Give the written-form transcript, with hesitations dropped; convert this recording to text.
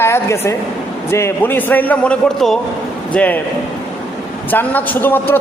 আয়াত গেছে যে বনি ইসরাইলরা মনে করতো যে জান্নাত শুধুমাত্র